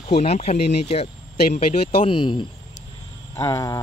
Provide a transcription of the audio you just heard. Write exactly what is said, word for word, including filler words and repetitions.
คูน้ำคันดินนี้จะเต็มไปด้วยต้น อ่า